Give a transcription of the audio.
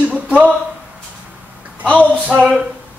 부터 9살.